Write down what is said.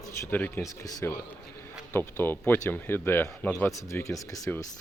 4 кінські сили. Тобто потім йде на 22 кінські сили.